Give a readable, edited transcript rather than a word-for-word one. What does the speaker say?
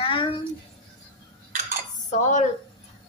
Ng salt.